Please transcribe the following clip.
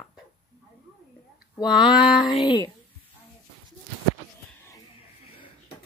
Why?